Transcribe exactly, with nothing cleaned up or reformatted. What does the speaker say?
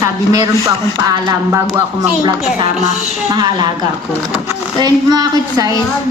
Sabi, meron po akong paalam bago ako mag-vlog kasama mga alaga ko. So, yun mga kitsay.